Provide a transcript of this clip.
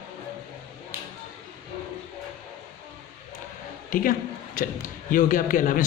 ठीक है, चलिए ये हो गया आपके 11।